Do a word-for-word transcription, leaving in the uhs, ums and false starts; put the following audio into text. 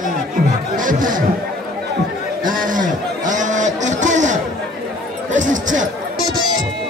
Okay. Uh, uh, Ikola. This is check.